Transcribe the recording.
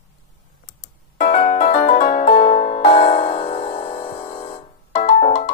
(no speech)